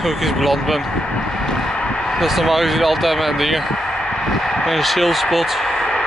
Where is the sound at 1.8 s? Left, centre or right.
Left.